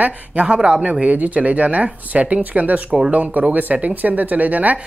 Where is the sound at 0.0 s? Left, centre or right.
Right.